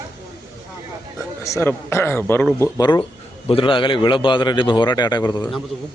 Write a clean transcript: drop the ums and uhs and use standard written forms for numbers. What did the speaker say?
Sir, ಬರು ಭದ್ರಣ ಆಗಲಿ, ವಿಳಂಬ ಆದರೆ ನಿಮ್ಮ ಹೋರಾಟ ಯಾವ ಟೈಪ್ ಬರ್ತದೆ? ನಮ್ಮದು.